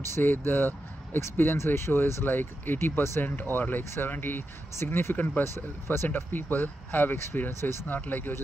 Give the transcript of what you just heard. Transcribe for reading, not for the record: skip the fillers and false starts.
Say the experience ratio is like 80% or like 70 significant percent of people have experience. So it's not like you're